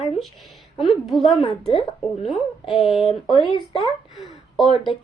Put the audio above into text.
Ama bulamadı onu. O yüzden oradaki